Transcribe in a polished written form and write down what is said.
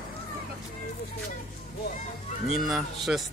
Нина.